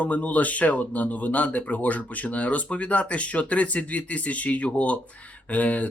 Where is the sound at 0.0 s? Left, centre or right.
Left.